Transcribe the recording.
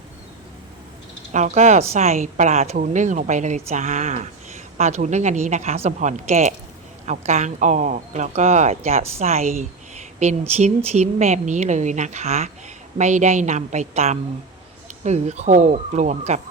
เราก็ใส่ปลาทูนึ่งลงไปเลยจ้า ปลาทูนึ่งอันนี้นะคะ สมพรแกะเอากางออกแล้วก็จะใส่เป็นชิ้นๆแบบนี้เลยนะคะ ไม่ได้นำไปตำ หรือโขลกรวมกับ